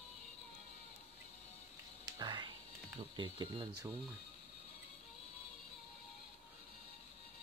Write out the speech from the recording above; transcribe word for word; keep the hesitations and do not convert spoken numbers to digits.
Đây, nút điều chỉnh lên xuống rồi.